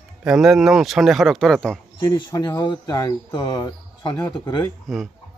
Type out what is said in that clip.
Emne nong sondeho rok tora tong? Chini sondeho ang to sondeho to kwrwi.